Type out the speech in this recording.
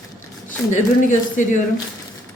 Şimdi öbürünü gösteriyorum.